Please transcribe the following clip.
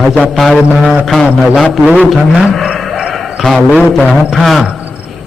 รจะไปมาข้าไม่รับรู้ทั้งนั้น ข้ารู้แต่ของข้า